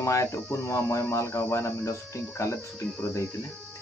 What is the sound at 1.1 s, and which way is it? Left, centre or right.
Speech, left.